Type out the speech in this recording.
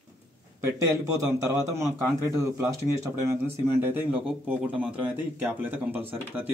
పెట్టి వెళ్ళిపోతాం. తర్వాత మనం కాంక్రీట్ ప్లాస్టింగ్ చేసేటప్పుడు ఏమవుతుంది, సిమెంట్ అయితే ఇందులో పోకుండా మాత్రం అయితే ఈ క్యాప్లు అయితే కంపల్సరీ ప్రతి.